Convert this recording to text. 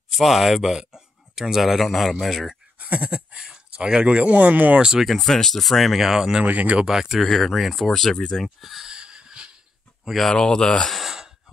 5, but it turns out I don't know how to measure. So I got to go get one more so we can finish the framing out, and then we can go back through here and reinforce everything. We got all the